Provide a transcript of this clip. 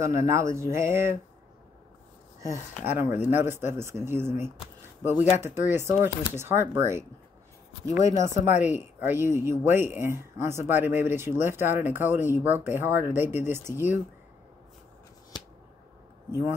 On the knowledge you have. I don't really know, this stuff is confusing me. But we got the Three of Swords, which is heartbreak. You waiting on somebody, or you waiting on somebody maybe that you left out in the cold and you broke their heart, or they did this to you. You want